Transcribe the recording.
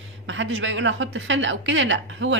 محدش بقى يقول هحط خل أو كده، لا هو.